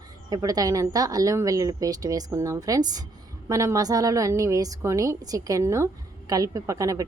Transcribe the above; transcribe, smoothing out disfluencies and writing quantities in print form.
ఇప్పుడు తగినంత అల్లం వెల్లుల్లి పేస్ట్ వేసుకుందాం ఫ్రెండ్స్. మనం మసాలాలు అన్నీ వేసుకొని చికెన్ను కలిపి పక్కన.